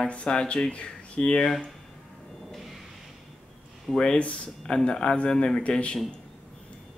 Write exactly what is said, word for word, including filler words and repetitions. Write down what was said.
Sygic here, Waze, and other navigation.